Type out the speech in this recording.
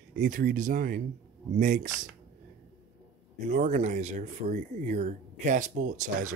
A3 Design makes an organizer for your cast bullet sizer.